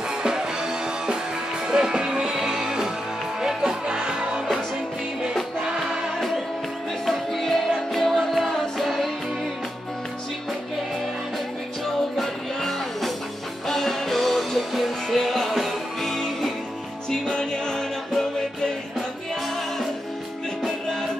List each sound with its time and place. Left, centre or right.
0.2 s music: centre
6.1 s music: centre
12.2 s music: centre
17.1 s music: centre